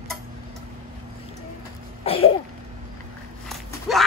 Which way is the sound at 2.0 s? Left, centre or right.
Centre.